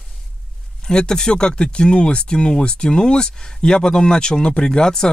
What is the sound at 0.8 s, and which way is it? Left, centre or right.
Speech, centre.